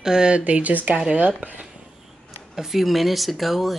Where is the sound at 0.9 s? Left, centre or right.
Right.